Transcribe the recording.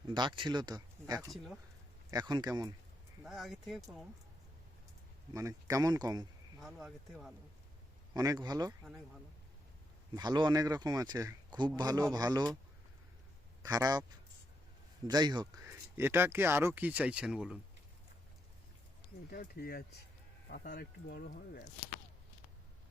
দাগ ছিল তো? এখন দাগ ছিল। এখন কেমন? দাগ আগের থেকে কম। মানে কেমন কম? ভালো, আগের থেকে ভালো। অনেক ভালো? অনেক ভালো। ভালো অনেক রকম আছে, খুব ভালো, ভালো, খারাপ, যাই হোক, এটাকে আরও কি চাইছেন বলুন? এটা ঠিক আছে, পাতা আর একটু বড় হবে ব্যাস।